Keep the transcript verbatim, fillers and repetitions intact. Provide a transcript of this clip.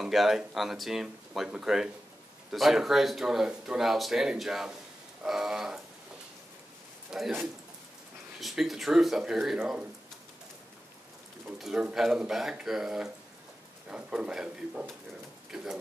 Guy on the team, Mike McCray, this year? Mike McCray's doing a doing an outstanding job. Uh, I, I just speak the truth up here, you know. People deserve a pat on the back. Uh, you know, I put them ahead of people, you know, give them.